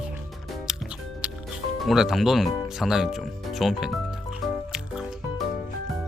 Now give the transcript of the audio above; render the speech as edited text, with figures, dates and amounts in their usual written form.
올해 당도는 상당히 좀 좋은 편입니다.